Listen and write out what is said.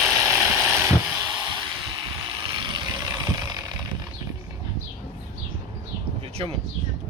Geçiyor mu?